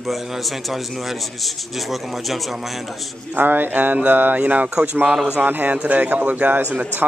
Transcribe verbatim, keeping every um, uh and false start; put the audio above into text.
But at the same time, I just knew I had to just, just work on my jump shot, my handles. All right, and, uh, you know, Coach Mata was on hand today, a couple of guys in the tunnel.